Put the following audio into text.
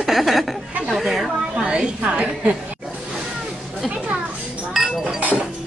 Hello there. Hi. Hi.